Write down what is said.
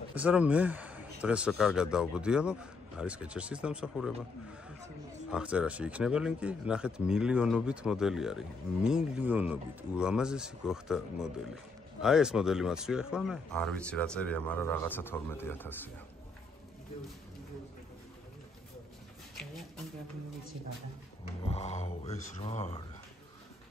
ესე რომ მე დღეს რო კარგად დავბოდიალობ, არის Skechers-ის დამსახურება. აღწერაში იქნება ლინკი, ნახეთ მილიონობით მოდელი არის. მილიონობით ულამაზესი გოხდა მოდელი. აი ეს მოდელი მაცვია ახლა მე. არ ვიცი რა წერია, მაგრამ რაღაცა 12,000-ია. ვაუ, ეს რა არის?